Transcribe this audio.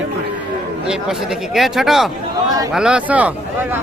এই পাশে দেখি কে ছোট, ভালো আছো?